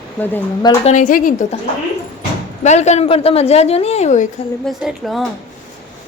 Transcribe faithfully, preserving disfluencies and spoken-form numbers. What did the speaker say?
બધામાં બાલ્કની થઈ ગઈ ને તો તા બાલ્કની પણ તમારે જાજો નહીં આવ્યો હોય, ખાલી બસ એટલો. હા.